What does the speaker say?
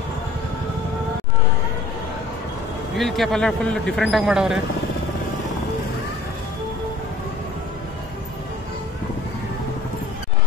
Wheel cap ಎಲ್ಲ full ಡಿಫ್ರೆಂಟಾಗಿ ಮಾಡವ್ರೆ.